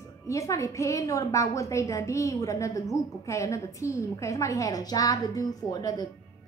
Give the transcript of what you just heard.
Yeah, somebody paranoid about what they done did with another group, okay? Another team, okay? Somebody had a job to do for another.